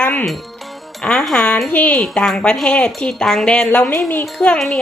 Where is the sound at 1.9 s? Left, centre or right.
Centre.